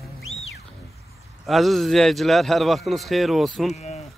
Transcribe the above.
Əziz izləyicilər, hər vaxtınız xeyir olsun.